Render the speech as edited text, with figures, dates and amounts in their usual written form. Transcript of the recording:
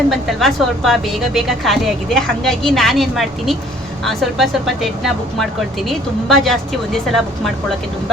ಬಂತಲ್ವಾ, ಸ್ವಲ್ಪ ಬೇಗ ಬೇಗ ಖಾಲಿಯಾಗಿದೆ. ಹಾಗಾಗಿ ನಾನೇನು ಮಾಡ್ತೀನಿ, ಸ್ವಲ್ಪ ಸ್ವಲ್ಪ ಥ್ರೆಡ್ನ ಬುಕ್ ಮಾಡ್ಕೊಳ್ತೀನಿ. ತುಂಬ ಜಾಸ್ತಿ ಒಂದೇ ಸಲ ಬುಕ್ ಮಾಡ್ಕೊಳ್ಳೋಕ್ಕೆ ತುಂಬ.